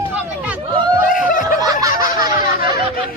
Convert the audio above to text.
Like that.